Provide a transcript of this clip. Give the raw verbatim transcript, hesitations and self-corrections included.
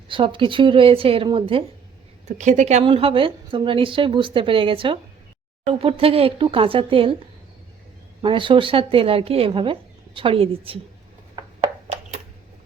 সব কিছুই রয়েছে এর মধ্যে। তো খেতে কেমন হবে তোমরা নিশ্চয়ই বুঝতে পেরে গেছো। উপর থেকে একটু কাঁচা তেল, মানে সরষার তেল আর কি, এভাবে ছড়িয়ে দিচ্ছি।